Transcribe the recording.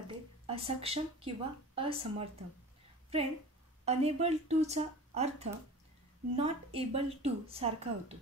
असक्षम किंवा असमर्थ. Friend, enable टूचा earth not able to सारखा होतो.